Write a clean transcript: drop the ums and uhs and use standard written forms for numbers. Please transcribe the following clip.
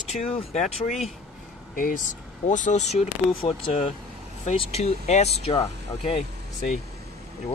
2 battery is also suitable for the Phase 2S jar. Okay, see, it